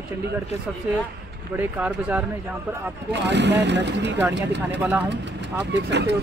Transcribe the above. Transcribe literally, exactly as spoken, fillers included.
चंडीगढ़ के सबसे बड़े कार बाज़ार में, जहां पर आपको आज मैं लग्जरी गाड़ियां दिखाने वाला हूं। आप देख सकते हो।